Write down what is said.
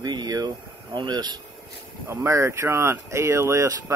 Video on this Ameritron ALS